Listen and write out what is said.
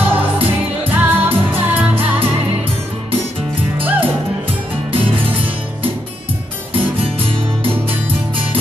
Sweet love of mine. Woo!